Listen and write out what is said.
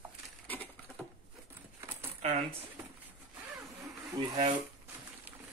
And we have